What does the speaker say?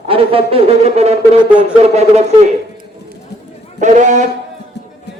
आणि संतोष हेगडे पैलवानकडून 200 रुपयाचं बक्षीस. पैलवान.